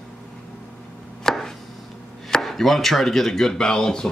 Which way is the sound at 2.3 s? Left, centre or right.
Centre.